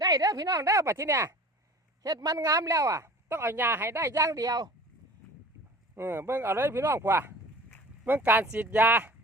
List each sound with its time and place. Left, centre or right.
0.0 s speech: right
2.0 s speech: right
6.0 s speech: right